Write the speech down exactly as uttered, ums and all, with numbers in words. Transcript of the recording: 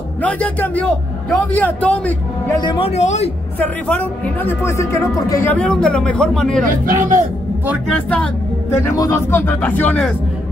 No, ya cambió. Yo vi a Atomic y al demonio hoy se rifaron y nadie puede decir que no porque ya vieron de la mejor manera. Espérame, porque esta tenemos dos contrataciones.